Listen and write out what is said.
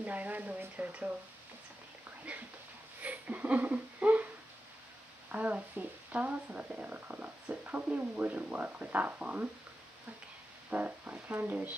No, not in the winter at all. This would be a great winter dress. Oh, I see. It does have a bit of a collar, so it probably wouldn't work with that one. Okay. But what I can do is